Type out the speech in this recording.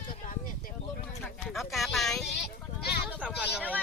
เอากาไป เราก่อนหน่อย